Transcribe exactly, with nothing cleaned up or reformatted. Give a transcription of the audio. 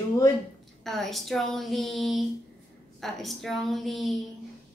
Should Uh, strongly, uh, strongly.